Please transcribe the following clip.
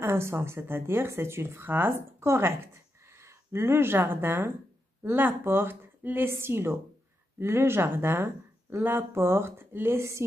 Un sens, c'est-à-dire c'est une phrase correcte. Le jardin, la porte, les silos. Le jardin, la porte, les silos.